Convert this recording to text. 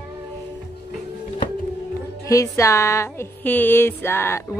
He is.